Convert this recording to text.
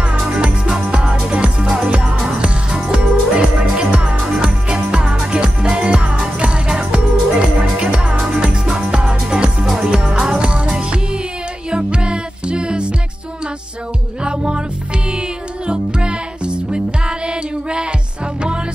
Makes my body dance for ya. Ooh, ma che va, ma che va, ma che bella. Gotta, gotta, ooh, ma che va, makes my body dance for ya. I wanna hear your breath just next to my soul. I wanna feel oppressed without any rest. I wanna.